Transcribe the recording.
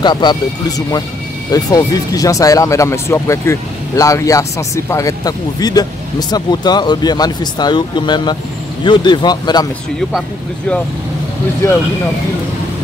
Capable plus ou moins il faut vivre qui gens ça est là, mesdames, messieurs, après que la ria censé paraître tant pour vide, mais sans pourtant bien manifestant yo même yo devant, mesdames, messieurs, yo parcours plusieurs rues dans ville.